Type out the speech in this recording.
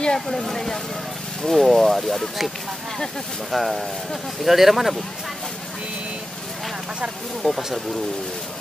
Iya, boleh, boleh ya. Wah, diaduk sip. Makan. Tinggal di daerah mana, Bu? Di Pasar Burung. Oh, Pasar Burung.